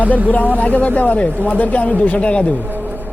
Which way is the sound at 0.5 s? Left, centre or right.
Left.